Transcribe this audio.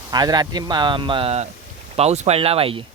आज रात्री पाऊस पडला पाहिजे.